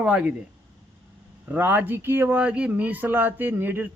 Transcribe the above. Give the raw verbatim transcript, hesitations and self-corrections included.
ವಾಗಿದೆ. ರಾಜಕೀಯವಾಗಿ ಮೀಸಲಾತಿ ನೀಡಿರ್.